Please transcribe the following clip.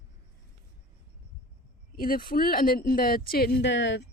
இது ஃபுல் அந்த இந்த.